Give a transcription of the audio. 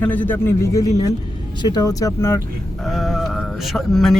এখানে যদি আপনি লিগেলি নেন সেটা হচ্ছে আপনার মানে।